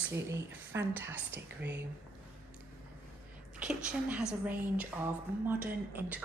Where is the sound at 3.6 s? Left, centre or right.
Centre.